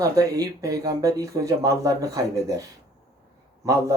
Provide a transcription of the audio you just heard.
Eyüp peygamber ilk önce mallarını kaybeder. Mallar.